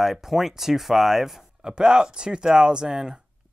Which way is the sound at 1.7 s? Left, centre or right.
Centre.